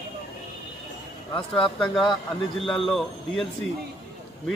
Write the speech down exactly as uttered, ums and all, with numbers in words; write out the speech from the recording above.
రాష్ట్ర వ్యాప్తంగా అన్ని జిల్లాల్లో డిఎల్సి.